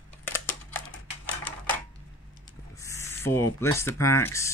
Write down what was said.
Four blister packs.